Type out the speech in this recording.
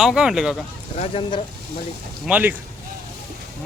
नाव काय म्हटलं काका? राजेंद्र मलिक. मालिक.